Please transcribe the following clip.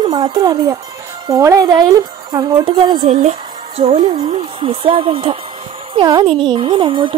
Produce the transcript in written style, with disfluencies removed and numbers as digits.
മാത്രം അറിയാം. മോളേതായാലും അങ്ങോട്ട് തന്നെ ചെല്ല്, ജോലി ഒന്നും മിസ്സാകണ്ട. ഞാനിനി എങ്ങനെ അങ്ങോട്ട്